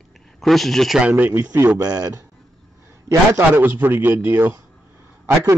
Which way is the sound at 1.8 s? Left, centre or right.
Right.